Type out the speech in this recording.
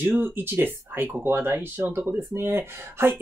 11です。はい、ここは第一章のとこですね。はい。